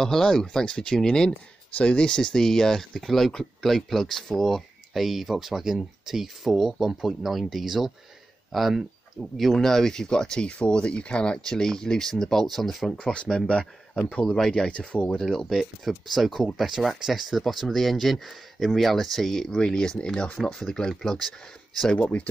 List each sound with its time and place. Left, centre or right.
0.0 s speech: centre
12.9 s speech: centre
14.2 s speech: centre
15.1 s speech: centre
21.9 s speech: left